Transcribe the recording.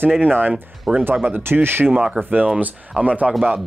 1989. We're going to talk about the two Schumacher films. I'm going to talk about